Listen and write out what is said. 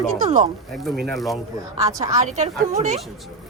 কিন্তু লং। একদম inner long ফুল। আচ্ছা, আর এটার কোমরে? 48 ইঞ্চি।